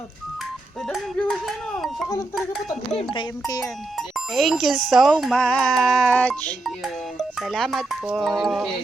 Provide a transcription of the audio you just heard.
Ay, daming viewers na ano. Saka lang talaga pa tadilim. Kay MK yan. Thank you so much. Thank you. Salamat po. MK.